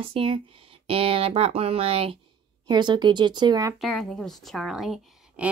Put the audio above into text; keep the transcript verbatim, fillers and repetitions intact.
Year, and I brought one of my Heroes of Goo Jit Zu Raptor. I think it was Charlie.